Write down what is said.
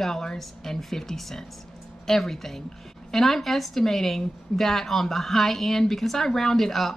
$2.50. Everything. And I'm estimating that on the high end because I rounded up.